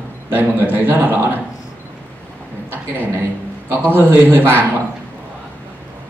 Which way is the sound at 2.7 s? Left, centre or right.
Right.